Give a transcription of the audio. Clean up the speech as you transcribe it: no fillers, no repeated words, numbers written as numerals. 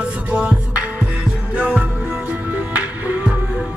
Did you know?